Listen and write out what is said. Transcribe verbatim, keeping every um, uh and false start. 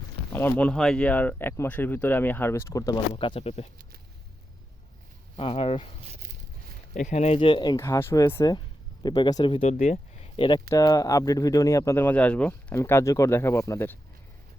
আমার মনে হয় যে আর এক মাসের ভিতরে আমি হারভেস্ট করতে পারবো কাঁচা পেঁপে। আর এখানে এই যে ঘাস হয়েছে পেঁপে গাছের ভিতর দিয়ে, এর একটা আপডেট ভিডিও নিয়ে আপনাদের মাঝে আসবো, আমি কার্যকর দেখাবো আপনাদের।